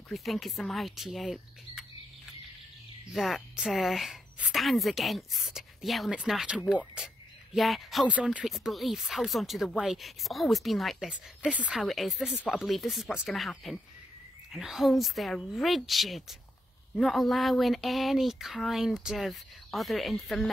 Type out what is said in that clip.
We think is the mighty oak that stands against the elements no matter what. Yeah, holds on to its beliefs, holds on to the way. It's always been like this. This is how it is. This is what I believe. This is what's going to happen. And holds there rigid, not allowing any kind of other information.